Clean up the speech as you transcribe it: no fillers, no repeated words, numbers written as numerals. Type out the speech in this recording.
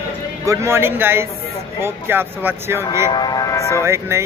Good morning guys, hope कि आप सब अच्छे होंगे। सो एक नई